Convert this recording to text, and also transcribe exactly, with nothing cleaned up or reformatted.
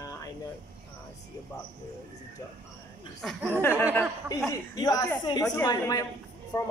I not uh, see about the easy job. Uh, it's, is it? You are same It's my, my from.